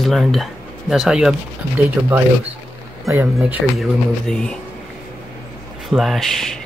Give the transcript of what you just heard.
Learned. That's how you update your BIOS. Oh yeah, make sure you remove the flash.